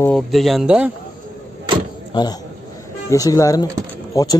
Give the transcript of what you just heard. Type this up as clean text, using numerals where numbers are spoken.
Xo'p deganda mana eshiklarini ochilib.